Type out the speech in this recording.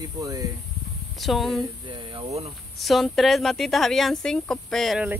Tipo de abono. Son tres matitas, habían cinco, pero le